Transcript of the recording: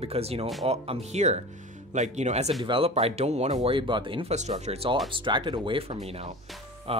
Because, you know, I'm here. Like, you know, as a developer, I don't want to worry about the infrastructure. It's all abstracted away from me now.